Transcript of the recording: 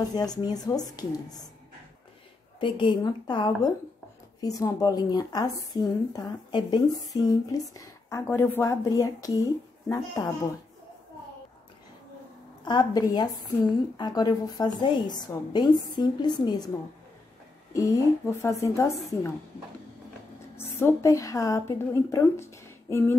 Fazer as minhas rosquinhas. Peguei uma tábua, fiz uma bolinha assim, tá? É bem simples. Agora, eu vou abrir aqui na tábua. Abri assim, agora eu vou fazer isso, ó, bem simples mesmo, ó. E vou fazendo assim, ó. Super rápido, em.